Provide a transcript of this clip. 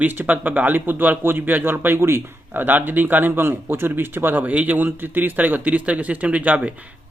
বৃষ্টিপাত পাবে। আলিপুরদুয়ার, কোচবিহার, জলপাইগুড়ি, দার্জিলিং, কালিম্পংয়ে প্রচুর বৃষ্টিপাত হবে। এই যে 30 তারিখ, 30 তারিখে সিস্টেমটি যাবে।